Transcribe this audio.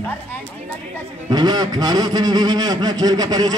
भैया खिलाड़ियों से निवेदन है अपना खेल का परिचय।